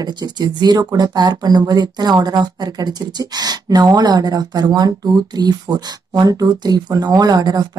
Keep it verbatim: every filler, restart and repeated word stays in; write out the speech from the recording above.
கிடைச்சிருச்சு. ஜீரோ கூட பேர் பண்ணும்போது எத்தனை ஆர்டர் ஆஃப் பேர் கிடைச்சிருச்சு? நாலு order of pair. One two three four, one two three four, நாலு ஆர்டர் ஆஃப்.